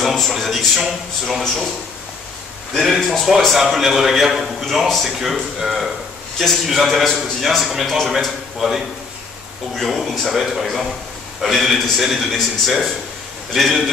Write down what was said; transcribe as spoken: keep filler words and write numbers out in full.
Exemple sur les addictions, ce genre de choses. Des données de transport, et c'est un peu le nerf de la guerre pour beaucoup de gens, c'est que euh, qu'est-ce qui nous intéresse au quotidien, c'est combien de temps je vais mettre pour aller au bureau. Donc ça va être par exemple les données T C L, les données S N C F, les données